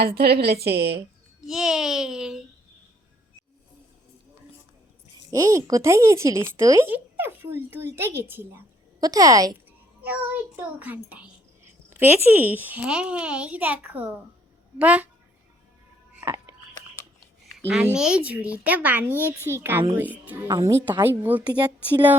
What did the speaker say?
মাছ ধরে ফেলেছে। ইয়ে। এই কোথায় গিয়েছিলিস তুই? একটা ফুল তুলতে গেছিলাম। কোথায়? ওই তো ওখানটায়। পেয়েছিস? হ্যাঁ হ্যাঁ, এই দেখো। বাহ। আমি এই ঝুড়িটা বানিয়েছি কাগজ দিয়ে। আমি তাই বলতে যাচ্ছিলাম।